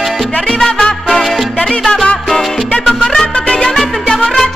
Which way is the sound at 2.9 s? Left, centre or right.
Centre.